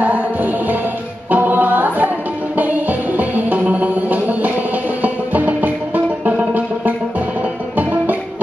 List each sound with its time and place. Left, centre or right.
0.0 s music: right